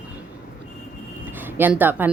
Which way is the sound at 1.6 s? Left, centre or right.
Centre.